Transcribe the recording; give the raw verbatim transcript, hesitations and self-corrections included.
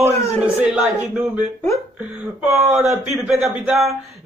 Onze, não sei lá que número. Bora, Pibe per capitã.